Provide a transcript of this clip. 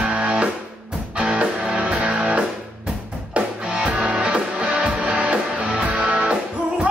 (no speech)